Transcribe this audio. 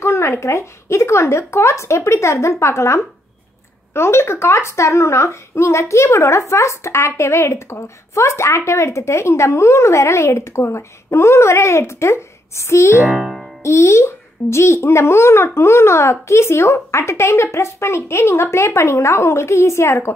நினைக்கிறேன். இதுக்கு வந்து கார்ட்ஸ் எப்படி தருதுன்னு பார்க்கலாம். உங்களுக்கு கார்ட்ஸ் தரணும்னா நீங்கள் கீபோர்டோட ஃபர்ஸ்ட் ஆக்டிவே எடுத்துக்கோங்க. ஃபர்ஸ்ட் ஆக்டிவே எடுத்துட்டு இந்த மூணு விரலை எடுத்துக்கோங்க. இந்த மூணு விரலை எடுத்துட்டு C E G இந்த மூணு கீஸையும் அட் அ டைமில் ப்ரெஸ் பண்ணிக்கிட்டே நீங்கள் ப்ளே பண்ணிங்கன்னா உங்களுக்கு ஈஸியாக இருக்கும்.